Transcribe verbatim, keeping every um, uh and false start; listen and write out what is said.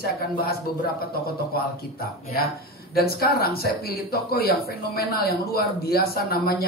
Saya akan bahas beberapa tokoh-tokoh Alkitab ya. Dan sekarang saya pilih tokoh yang fenomenal, yang luar biasa, namanya.